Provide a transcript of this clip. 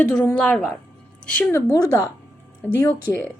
Durumlar var. Şimdi burada diyor ki